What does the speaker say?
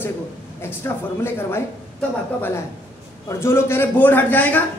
को एक्स्ट्रा फॉर्मूले करवाएं तब आपका भला है। और जो लोग कह रहे बोर्ड हट जाएगा।